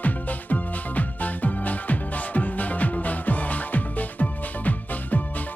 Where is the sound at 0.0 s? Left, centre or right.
Left.